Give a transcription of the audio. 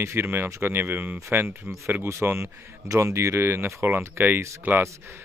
Firmy, na przykład, nie wiem, Fendt, Ferguson, John Deere, New Holland, Case, Claas.